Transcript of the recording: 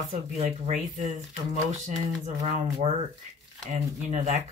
Also be like raises, promotions around work, and you know, that